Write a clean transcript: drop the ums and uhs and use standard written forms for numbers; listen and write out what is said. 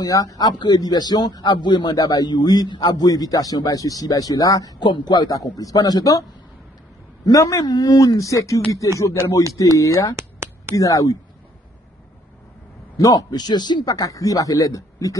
A ap kreye divèsyon, ap voye manda bay Youri, ap voye envitasyon bay sesi, bay sela, kòmkwa yo ta konplis. Pandansetan, nan menm moun sekirite Jovenel Moïse te ye a, li nan lari. Non, mesye, si n pa ka kriye pa fè lèd. Li klè.